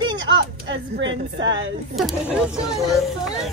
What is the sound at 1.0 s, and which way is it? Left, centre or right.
Speech, right.